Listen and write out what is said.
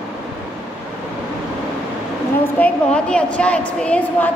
उसको एक बहुत ही अच्छा एक्सपीरियंस हुआ।